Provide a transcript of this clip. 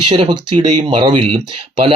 ഈശ്വരഭക്തിയുടെയും മറവിൽ പല